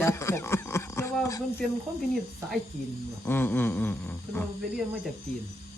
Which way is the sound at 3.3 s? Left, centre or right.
Centre.